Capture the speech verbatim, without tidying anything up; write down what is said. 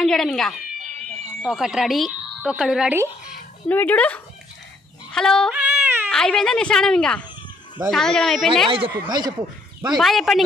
చేయడం ఇంకా ఒకటి రెడీ, ఒకడు రెడీ. నువ్వు చూడు. హలో, అయిపోయిందా నీ స్నానం? ఇంకా స్నానం చేయడం అయిపోయిందా? బాయ్ చెప్పు, బాయ్ చెప్పు, బాయ్ చెప్పండి.